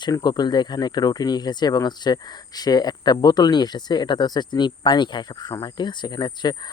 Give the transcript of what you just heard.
কপিল দা এখানে একটা রুটি নিয়ে এসেছে এবং হচ্ছে সে একটা বোতল নিয়ে এসেছে, এটাতে হচ্ছে তিনি পানি খায় সবসময়, ঠিক আছে। এখানে হচ্ছে।